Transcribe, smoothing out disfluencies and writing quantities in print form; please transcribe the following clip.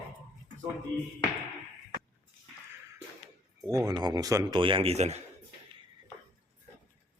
โซนดี โอ้ห้องส่วนตัวอย่างดีจัง